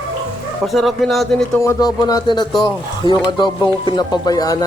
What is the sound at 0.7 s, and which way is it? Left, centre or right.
Speech, centre.